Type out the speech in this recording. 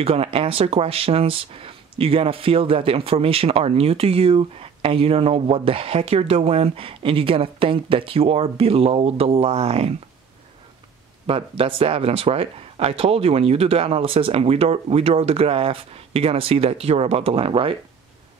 You're gonna answer questions. You're gonna feel that the information are new to you and you don't know what the heck you're doing, and you're gonna think that you are below the line. But that's the evidence, right? I told you when you do the analysis and we draw the graph, you're gonna see that you're above the line, right?